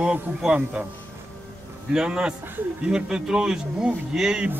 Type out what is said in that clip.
Окупанта. Для нас Ігор Петрович був, є і